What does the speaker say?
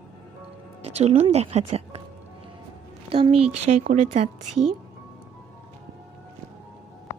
তো চলুন দেখা যাক। তো আমি রিক্সায় করে যাচ্ছি।